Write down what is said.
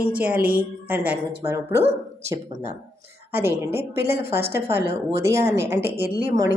ఏం చేయాలి అని దాని గురించి మనం ఇప్పుడు చెప్పుకుందాం. అదేంటంటే పిల్లలు first of all ఉదయాన్నే అంటే ఎర్లీ మార్నింగ్.